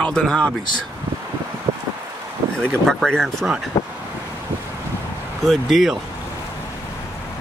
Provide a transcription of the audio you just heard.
Carlton Hobbies. And we can park right here in front. Good deal.